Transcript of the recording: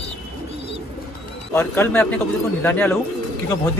और कल मैं अपने कबूतर को नहलाने वाला हूँ क्योंकि बहुत।